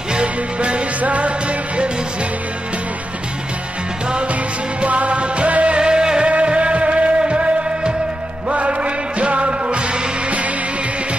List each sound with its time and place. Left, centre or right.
0.1 s music: right
1.0 s music: right
4.8 s music: right
5.8 s music: right
6.2 s music: right